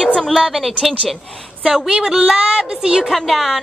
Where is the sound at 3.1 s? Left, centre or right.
Centre.